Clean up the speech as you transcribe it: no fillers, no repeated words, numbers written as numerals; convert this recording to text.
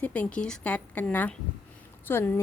ที่เป็นคิทแคทกันนะ ส่วน